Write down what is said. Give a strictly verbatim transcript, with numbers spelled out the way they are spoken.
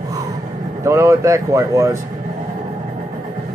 Don't know what that quite was.